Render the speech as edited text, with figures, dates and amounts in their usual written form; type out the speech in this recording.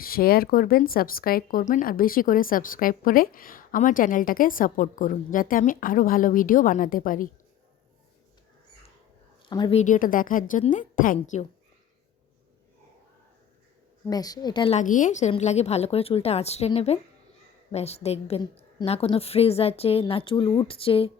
Share করবেন, subscribe করবেন, আর বেশি করে সাবস্ক্রাইব করে আমার চ্যানেলটাকে সাপোর্ট করুন, যাতে আমি আরও ভালো ভিডিও বানাতে পারি। আমার ভিডিওটা দেখার জন্যে thank you. ব্যাস, এটা লাগিয়ে, সেরামটা লাগিয়ে ভালো করে চুলটা আঁচড়ে নেবেন। ব্যাস, দেখবেন না কোনো ফ্রিজ আছে, না চুল উঠছে।